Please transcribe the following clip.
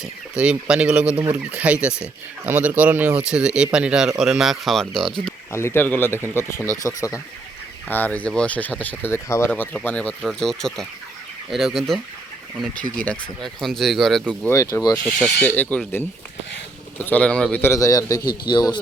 তো এই পানিগুলো কিন্তু মুরগি খাইতেছে। আমাদের করণীয় হচ্ছে যে এই পানিটা আর ওরে না খাবার দেওয়া। যদি আর লিটারগুলো দেখেন কত সুন্দর চকচকা। আর এই যে বয়সের সাথে সাথে যে খাবারের পাত্র, পানির পাত্রের যে উচ্চতা, এটাও কিন্তু উনি ঠিকই রাখছে। এখন যে ঘরে ঢুকবো এটার বয়স হচ্ছে আজকে 21 দিন। তো চলেন আমরা ভিতরে যাই আর দেখি কি অবস্থা।